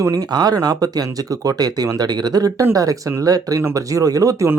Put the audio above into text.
Evening 6:45க்கு கோட்டயத்தை வந்தடைகிறது. Return டைரக்ஷனில் train number 071.